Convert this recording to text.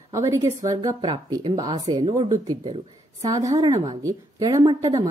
ಅವರಿಗೆ ಸ್ವರ್ಗ ಪ್ರಾಪ್ತಿ ಎಂಬ ಆಸೆಯನ್ನು ಒಡ್ಡುತ್ತಿದ್ದರು. ಸಾಧಾರಣವಾಗಿ ಕೆಳಮಟ್ಟದ.